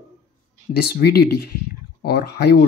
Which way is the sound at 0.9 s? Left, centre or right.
Left.